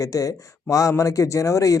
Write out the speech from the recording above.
అయితే మనకి జనవరి.